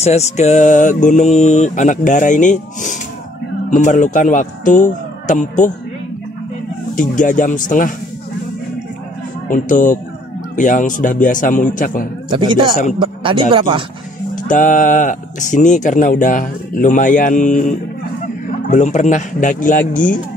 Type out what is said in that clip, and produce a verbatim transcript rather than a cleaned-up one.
Akses ke Gunung Anak Dara ini memerlukan waktu tempuh tiga jam setengah untuk yang sudah biasa muncak lah. Tapi kita tadi berapa? Kita kesini karena udah lumayan belum pernah daki lagi.